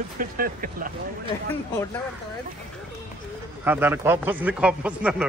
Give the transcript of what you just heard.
దాని కోపం వస్తుంది, కోపం వస్తుంది అన్నాడు.